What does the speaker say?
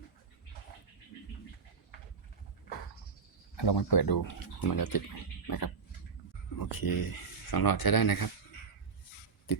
ลองมาเปิดดูมันจะติดไหมนะครับ โอเคสองหลอดใช้ได้นะครับ ติด